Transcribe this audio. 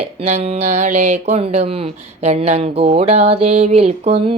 ഞങ്ങളെ കൊണ്ടും എണ്ണം കൂടാതെ വിൽക്കുന്നു.